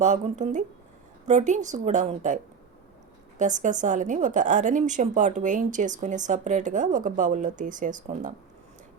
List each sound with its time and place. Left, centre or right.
0.0 s speech: right